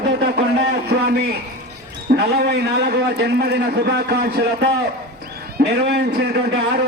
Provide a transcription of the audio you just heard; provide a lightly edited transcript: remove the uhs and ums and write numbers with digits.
కొండయ్య స్వామి 44వ జన్మదిన శుభాకాంక్షలతో నిర్వహించినటువంటి 6.